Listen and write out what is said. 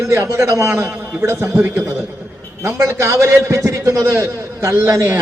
അപകടമാണ് ഇവിടെ സംഭവിക്കുന്നത്. നമ്മൾ കാവലേൽപ്പിച്ചിരിക്കുന്നത് കള്ളനെ.